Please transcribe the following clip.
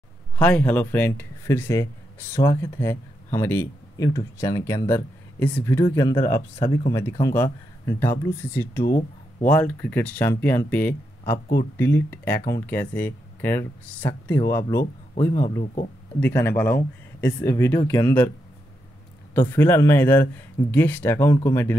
Hi hello friend, फिर से स्वागत है हमारी यूट्यूब चैनल के अंदर। इस वीडियो के अंदर आप सभी को मैं दिखाऊंगा WCC2 world cricket champion पे आपको डिलीट अकाउंट कैसे कर सकते हो आप लोग, वही मैं आप लोगों को दिखाने वाला हूँ इस वीडियो के अंदर। तो फिलहाल मैं इधर गेस्ट अकाउंट को मैं डिलीट